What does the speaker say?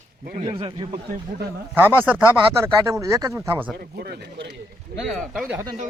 हे फक्त हे बूट आहे ना. थांबा सर, थांबा. हाताने काटे म्हणून एकच मिनिट थांबा सर. नाही, टाकू दे हाताने.